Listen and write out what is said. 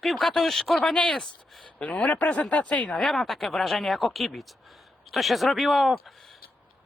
Piłka to już kurwa nie jest reprezentacyjna. Ja mam takie wrażenie jako kibic. To się zrobiło.